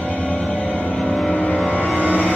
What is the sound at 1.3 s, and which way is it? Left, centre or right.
Vehicle, left.